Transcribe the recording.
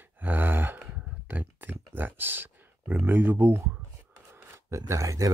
Don't think that's removable, but no, never.